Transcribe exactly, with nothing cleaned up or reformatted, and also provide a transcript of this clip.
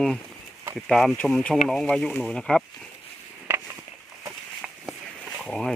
ติดตามชมช่องน้องวายุหนูนะครับ ขอให้